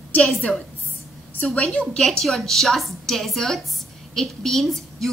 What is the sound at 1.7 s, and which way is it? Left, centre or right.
A woman's voice, centre.